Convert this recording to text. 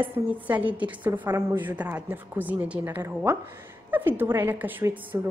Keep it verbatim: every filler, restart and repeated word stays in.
ملي تسالي ديري السلوفه راه موجود، راه عندنا في الكوزينة ديالنا غير هو. صافي دوري على هكا شوية السلوفه.